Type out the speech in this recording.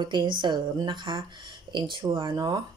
ตีนเสริมนะคะ Ensure เนาะ